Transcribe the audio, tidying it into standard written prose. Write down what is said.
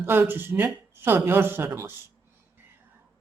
Ölçüsünü soruyor sorumuz.